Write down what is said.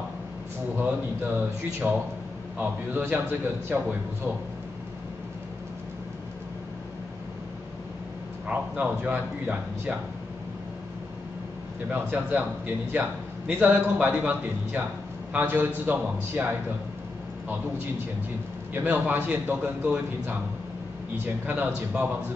符合你的需求，比如说像这个效果也不错。好，那我就按预览一下，有没有？像这样点一下，你只要在空白地方点一下，它就会自动往下一个路径前进。有没有发现都跟各位平常以前看到的简报方式？